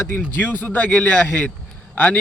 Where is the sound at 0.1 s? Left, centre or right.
Left.